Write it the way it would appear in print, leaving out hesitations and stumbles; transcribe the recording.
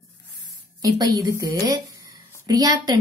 இப்ப இதுக்கு ரியாக்டன்ட்.